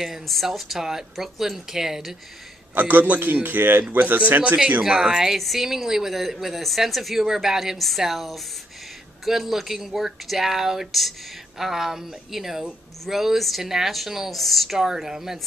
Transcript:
Self-taught Brooklyn kid. A good-looking kid with a sense of humor. Guy, seemingly with a sense of humor about himself, good-looking, worked out, rose to national stardom. And